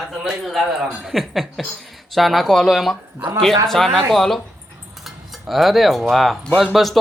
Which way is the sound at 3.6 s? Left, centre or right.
Centre.